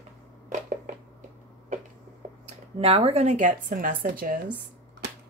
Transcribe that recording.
Now we're going to get some messages.